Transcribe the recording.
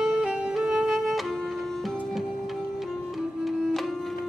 (no speech)